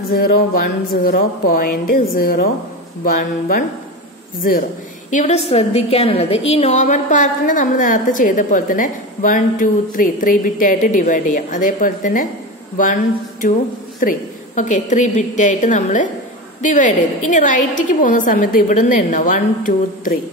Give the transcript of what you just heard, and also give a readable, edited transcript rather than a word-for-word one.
010.0110. ഇവിടെ ശ്രദ്ധിക്കാനുള്ളത്, ഈ നോർമൽ പാർട്ടിനെ നമ്മൾ നേരത്തെ ചെയ്ത പോലെ തന്നെ 1 2 3 3 ബിറ്റായിട്ട് ഡിവൈഡ് ചെയ്യാം. അതേപോലെ തന്നെ 1 2 3, ഓക്കെ, 3 ബിറ്റായിട്ട് നമ്മൾ ഡിവൈഡ് ചെയ്തു. ഇനി റൈറ്റിക്ക് പോകുന്ന സമയത്ത് ഇവിടുന്ന് എണ്ണ 1 2 3.